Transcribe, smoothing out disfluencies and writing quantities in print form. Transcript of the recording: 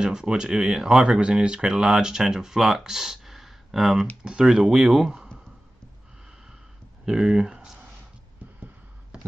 Which high frequency needs to create a large change of flux through the wheel, through